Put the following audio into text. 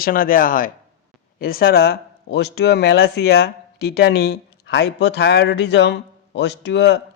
দেওয়া হয়। এছাড়া osteomalacia, tetany, hypothyroidism, osteo.